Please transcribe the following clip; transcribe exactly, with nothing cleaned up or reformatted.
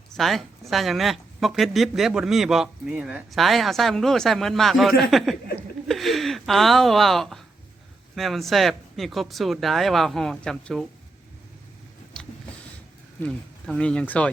ใส่ใส่อย่างแน่มักเผ็ดดิบเด้บ่ได้มีบ่ มีแหละ ใส่เอาใส่มึงดูใส่เหมือนมากโลด เอาว้าว เนี่ยมันแซ่บมีครบสูตรได้ว้าวห่อจำจุ นี่ทางนี้ยังซอย